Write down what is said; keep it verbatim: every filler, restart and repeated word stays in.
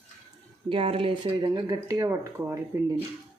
గారెలు వేసే విధంగా గట్టిగా పట్టుకోవాలి పిండిని.